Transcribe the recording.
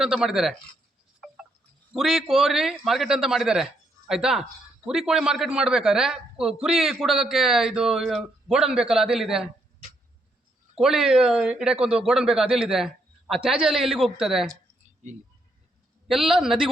ಅಂತ ಮಾಡಿದ್ದಾರೆ, ಕುರಿ ಕೋಳಿ ಮಾರ್ಕೆಟ್ ಅಂತ ಮಾಡಿದ್ದಾರೆ, ಆಯಿತಾ? ಕುರಿ ಕೋಳಿ ಮಾರ್ಕೆಟ್ ಮಾಡಬೇಕಾದ್ರೆ ಕುರಿ ಕೂಡೋಕ್ಕೆ ಇದು ಗೋಡನ್ ಬೇಕಲ್ಲ, ಅದೆಲ್ಲಿದೆ? ಕೋಳಿ ಇಡೋಕ್ಕೊಂದು ಗೋಡನ್ ಬೇಕಾ, ಅದೆಲ್ಲಿದೆ? ಆ ತ್ಯಾಜ್ಯ ಎಲ್ಲ ಎಲ್ಲಿಗೆ ಹೋಗ್ತದೆ? ಎಲ್ಲ ನದಿಗೆ.